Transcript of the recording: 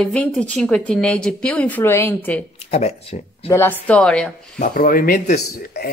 25 teenage più influenti Eh beh, sì. della storia. Ma probabilmente.